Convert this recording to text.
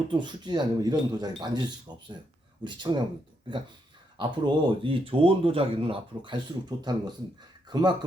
보통 수준이 아니면 이런 도자기 만질 수가 없어요. 우리 시청자분들도. 그러니까 앞으로 이 좋은 도자기는 앞으로 갈수록 좋다는 것은 그만큼.